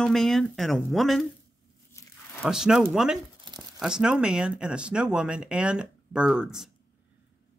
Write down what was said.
Snowman and a woman, a snow woman, a snowman and a snow woman, and birds.